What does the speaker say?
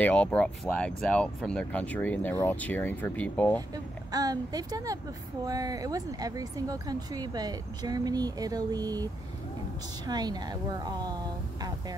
They all brought flags out from their country and they were all cheering for people. They've done that before. It wasn't every single country, but Germany, Italy, and China were all out there.